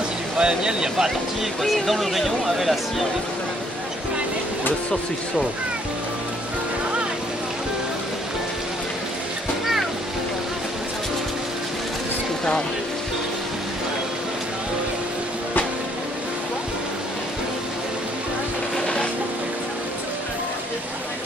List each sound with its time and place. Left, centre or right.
0.4 s speech: centre
1.6 s speech: centre